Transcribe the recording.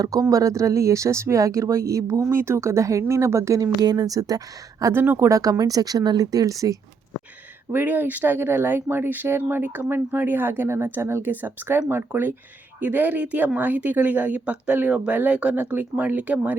ಕರ್ಕೊಂಬರೋದ್ರಲ್ಲಿ ಯಶಸ್ವಿಯಾಗಿರುವ ಈ ಭೂಮಿ ತೂಕದ ಹೆಣ್ಣಿನ ಬಗ್ಗೆ ನಿಮ್ಗೆ ಏನನ್ಸುತ್ತೆ ಅದನ್ನು ಕೂಡ ಕಮೆಂಟ್ ಸೆಕ್ಷನ್ನಲ್ಲಿ ತಿಳಿಸಿ. ವಿಡಿಯೋ ಇಷ್ಟ ಆಗಿರೋ ಲೈಕ್ ಮಾಡಿ, ಶೇರ್ ಮಾಡಿ, ಕಮೆಂಟ್ ಮಾಡಿ, ಹಾಗೆ ನನ್ನ ಚಾನಲ್ಗೆ ಸಬ್ಸ್ಕ್ರೈಬ್ ಮಾಡ್ಕೊಳ್ಳಿ. ಇದೇ ರೀತಿಯ ಮಾಹಿತಿಗಳಿಗಾಗಿ ಪಕ್ಕದಲ್ಲಿರೋ ಬೆಲ್ ಐಕಾನ್ನ ಕ್ಲಿಕ್ ಮಾಡಲಿಕ್ಕೆ ಮರಿ.